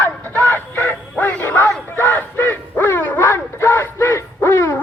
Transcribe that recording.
Justice! We demand justice! We want justice! We